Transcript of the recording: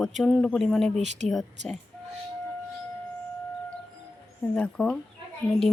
প্রচণ্ড পরিমাণে বৃষ্টি হচ্ছে। দেখো আমি ডিম।